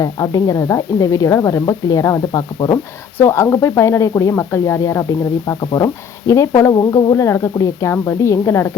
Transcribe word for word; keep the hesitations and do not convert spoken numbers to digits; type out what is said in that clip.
அப்படிங்கிறது தான் இந்த வீடியோவில் நம்ம ரொம்ப கிளியராக வந்து பார்க்க போகிறோம். ஸோ அங்கே போய் பயனடையக்கூடிய மக்கள் யார் யார் அப்படிங்கிறதையும் பார்க்க போகிறோம். இதே போல் உங்கள் ஊரில் நடக்கக்கூடிய கேம்ப் வந்து எங்கே நடக்குது?